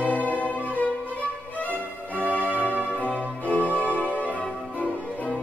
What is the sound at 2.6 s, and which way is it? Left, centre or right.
Organ, left.